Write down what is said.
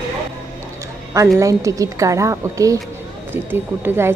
Online ticket काढा. Okay, तिथे कुठे जायचं?